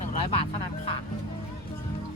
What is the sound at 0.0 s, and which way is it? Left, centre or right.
Music, left.